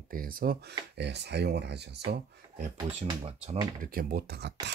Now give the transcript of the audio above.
상태에서 사용을 하셔서 보시는 것처럼 이렇게 모터가 탁.